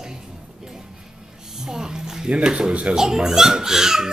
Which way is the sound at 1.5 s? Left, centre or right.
Centre.